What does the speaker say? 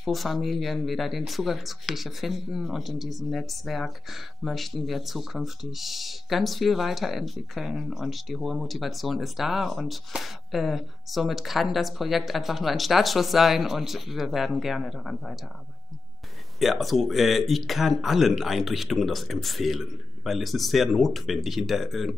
Wo Familien wieder den Zugang zur Kirche finden. Und in diesem Netzwerk möchten wir zukünftig ganz viel weiterentwickeln und die hohe Motivation ist da und somit kann das Projekt einfach nur ein Startschuss sein und wir werden gerne daran weiterarbeiten. Ja, also ich kann allen Einrichtungen das empfehlen, weil es ist sehr notwendig in der